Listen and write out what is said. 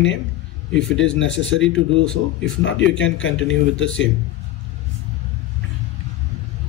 Name if it is necessary to do so. If not, you can continue with the same.